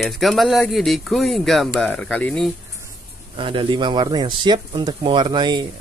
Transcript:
Guys, kembali lagi di Kuy Gambar. Kali ini ada 5 warna yang siap untuk mewarnai.